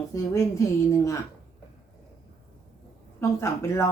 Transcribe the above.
เซเว่นทีหนึ่งอะ ต้องสั่งเป็น